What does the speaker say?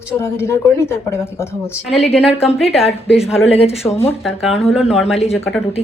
চলো আগে ডিনার করে নিই, তারপরে বাকি কথা বলছি। Finally dinner complete, আর বেশ ভালো লেগেছে সৌম্যর। তার কারণ হলো নর্মালি যে কটা রুটি